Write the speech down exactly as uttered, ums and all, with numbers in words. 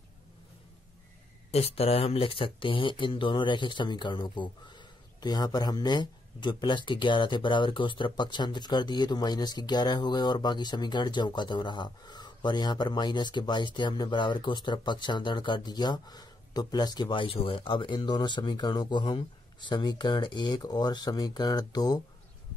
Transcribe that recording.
इस तरह हम लिख सकते हैं इन दोनों रैखिक समीकरणों को। तो यहाँ पर हमने जो प्लस के ग्यारह थे बराबर के उस तरफ पक्षांतरित कर दिए तो माइनस के ग्यारह हो गए और बाकी समीकरण ज्यों का त्यों रहा। और यहाँ पर माइनस के बाईस थे, हमने बराबर के उस तरफ पक्षांतरण कर दिया तो प्लस के बाईस हो गए। अब इन दोनों समीकरणों को हम समीकरण एक और समीकरण दो।